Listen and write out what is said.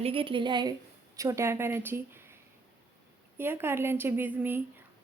घेतलेली आहे छोट्या आकाराची. या कारल्यांचे बीज मी.